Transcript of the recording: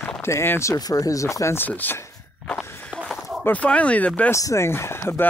to answer for his offenses. But finally, the best thing about